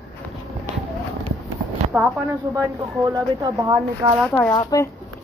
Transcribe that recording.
पापा ने सुबह इनको खोला भी था, बाहर निकाला था यहाँ पे।